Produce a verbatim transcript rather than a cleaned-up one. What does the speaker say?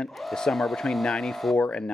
Is somewhere between ninety-four and